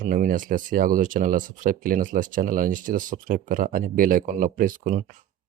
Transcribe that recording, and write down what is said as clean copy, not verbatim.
नवीन असल्यास, या अगोदर चॅनलला सबस्क्राईब केले नसल्यास चॅनलला निश्चितच सबस्क्राईब करा आणि बेल आयकॉनला प्रेस करून.